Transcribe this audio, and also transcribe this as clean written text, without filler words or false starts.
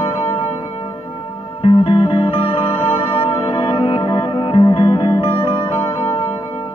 (no speech)